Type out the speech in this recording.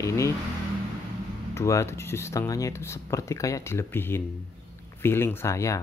Ini 27,5-nya itu seperti kayak dilebihin feeling saya.